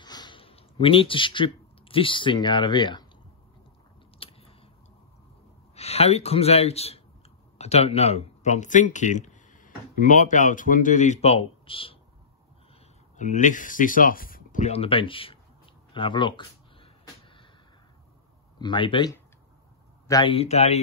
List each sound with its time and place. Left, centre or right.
0.0 s speech: centre
4.2 s biting: centre
5.8 s speech: centre
13.2 s a sound: left
18.6 s speech: centre